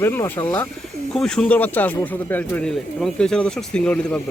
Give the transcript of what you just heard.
মাশাআল্লাহ খুবই সুন্দর বাচ্চা আসবো ওর সাথে পেয়ার করে নিলে, এবং কেউ চাইলে দর্শক সিঙ্গেল নিতে পারবেন।